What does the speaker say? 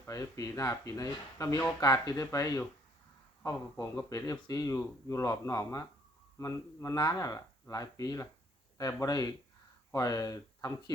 ไปปี๋หน้าปี๋ไหน ถ้ามีโอกาสจะได้ไปอยู่ เพราะผมก็เป๋น FC อยู่รอบนอกมา มันนานแล้วล่ะ หลายปี๋ละ แต่บ่ได้ค่อยทำคลิป